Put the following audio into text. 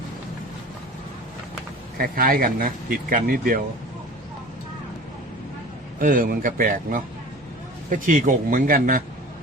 คล้ายๆกันนะติดกันนิดเดียว เออ มันก็แปลกเนาะ ก็ฉีกอกเหมือนกันนะ